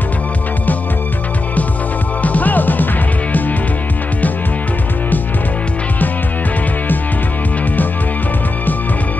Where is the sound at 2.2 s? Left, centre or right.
Left.